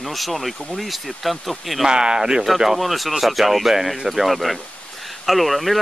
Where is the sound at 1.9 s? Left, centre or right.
Right.